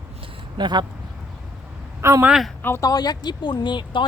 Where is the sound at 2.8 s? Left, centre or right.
Left.